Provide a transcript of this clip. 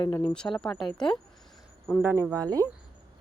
2 నిమిషాల పాటు అయితే ఉండనివ్వాలి.